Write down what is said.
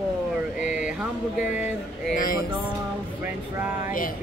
For hamburger, hot dog, French fries,